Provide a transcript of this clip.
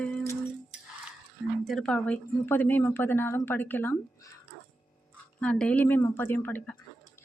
திருப்பாவை 30மே 30 நாளும் படிக்கலாம். நான் டெய்லியுமே 30ஐயும் படிப்பேன்.